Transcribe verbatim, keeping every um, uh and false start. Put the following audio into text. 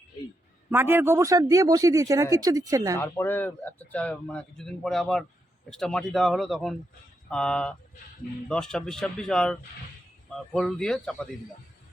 এই। মাটি আর গোবর সার দিয়ে বসিয়ে দিয়েছেন, আর হ্যাঁ। কিচ্ছু দিচ্ছেন না। তারপরে একটা চা- মানে কিছুদিন পরে আবার এক্সট্রা মাটি দেওয়া হলো, তখন আহ, উম, দশ ছাব্বিশ ছাব্বিশ আর আহ, খোল দিয়ে চাপা দিয়ে দিলাম।